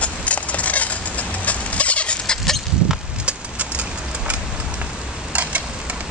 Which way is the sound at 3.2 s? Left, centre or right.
Right.